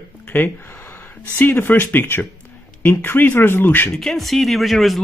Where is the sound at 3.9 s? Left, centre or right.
Centre.